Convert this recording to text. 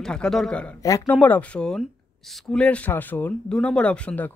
থাকা দরকার? 1 নম্বর অপশন স্কুলের শাসন, 2 নম্বর অপশন দেখো।